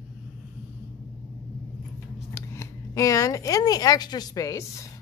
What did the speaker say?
And in the extra space,